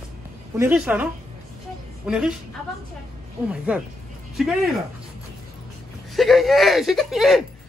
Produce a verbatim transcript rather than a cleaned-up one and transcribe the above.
On est riche là, non? On est riche? Avant-hier. Oh my God. J'ai gagné là. J'ai gagné, j'ai gagné.